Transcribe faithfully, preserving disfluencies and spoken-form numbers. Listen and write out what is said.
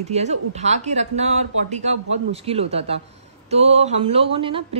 थी, ऐसे उठा के रखना और पॉटी का बहुत मुश्किल होता था। तो हम लोगों ने ना।